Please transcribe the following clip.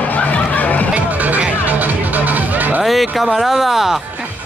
¡Ay, camarada!